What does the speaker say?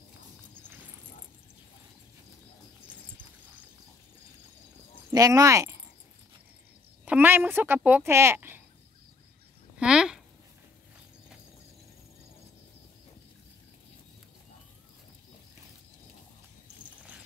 แดงน้อย ทำไมมึงสกปรกแท้ ฮะ